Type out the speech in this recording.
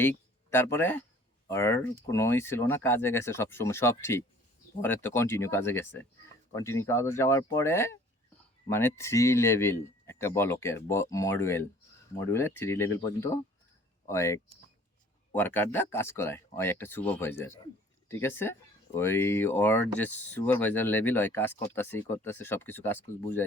এই তারপরে ওর কোনোই ছিল না, কাজে গেছে সবসময়, সব ঠিক। পরে তো কন্টিনিউ কাজে গেছে। কন্টিনিউ কাজে যাওয়ার পরে মানে 3 লেভেল একটা বলকের মডুয়েলের 3 লেভেল পর্যন্ত ওই ওয়ার্কারটা কাজ করায়, ওই একটা সুপারভাইজার, ঠিক আছে। ওই ওর যে সুপারভাইজার লেভেল, ওই কাজ করতেছে, এই করতেছে, সবকিছু কাজ বুঝাই।